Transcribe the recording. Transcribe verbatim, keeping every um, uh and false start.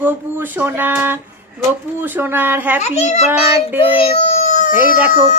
গোপু সোনা, গোপু সোনার happy birthday. এই দেখো।